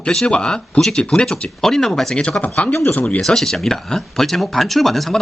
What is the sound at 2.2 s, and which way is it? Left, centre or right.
Speech, left.